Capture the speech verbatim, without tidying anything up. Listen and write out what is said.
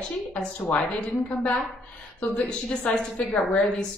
As to why they didn't come back. So the, she decides to figure out where these